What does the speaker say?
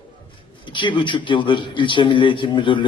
2,5 yıldır İlçe Milli Eğitim Müdürlüğü.